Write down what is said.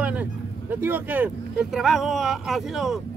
Jóvenes, les digo que el trabajo ha sido